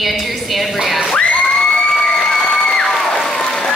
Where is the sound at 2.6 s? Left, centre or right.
Centre.